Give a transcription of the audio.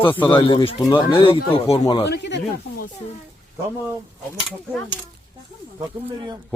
Galatasaraylıymış bunlar. Nereye gitti o formalar? Bununki de takım olsun. Tamam. Abla takım. Takım veriyorum.